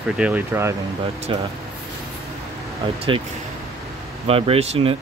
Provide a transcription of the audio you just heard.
For daily driving, but I take vibration